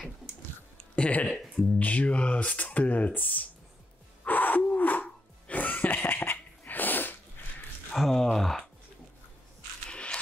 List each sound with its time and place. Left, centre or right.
0.9 s speech: left
4.2 s gasp: left
5.0 s music: left
6.1 s a sound: left
7.9 s a sound: centre
9.8 s scrape: left